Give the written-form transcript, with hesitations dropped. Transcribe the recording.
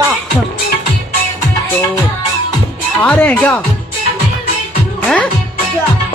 तो आ रहे हैं क्या? हैं?